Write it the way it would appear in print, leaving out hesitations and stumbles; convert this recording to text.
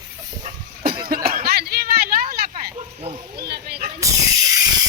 બાંધવી વાલો ઓલા પાસે. ઓલા પાસે.